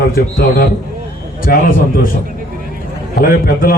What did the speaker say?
చెప్తా ఉన్నారు. చాలా సంతోషం. అలాగే పెద్దల.